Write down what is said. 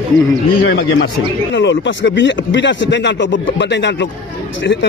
Ñii ñooy magee marché bi. Na loolu parce que bi daan dañ daan toog ba dañ daan toog.